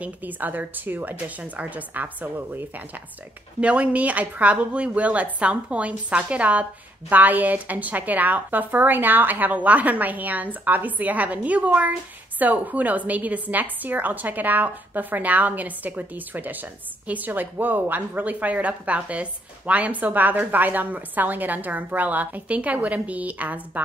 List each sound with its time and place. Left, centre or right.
0.0 s a woman's voice: right
3.6 s a woman's voice: centre